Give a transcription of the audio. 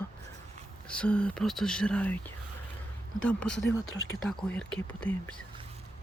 Просто зжирають. Ну там посадила трошки так огірки, подивимося.